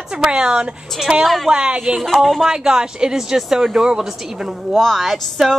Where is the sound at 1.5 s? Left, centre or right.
Centre.